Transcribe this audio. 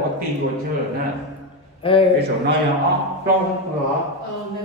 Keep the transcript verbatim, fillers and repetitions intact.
Tin của chơi nè. Cái số này là óc trong nó.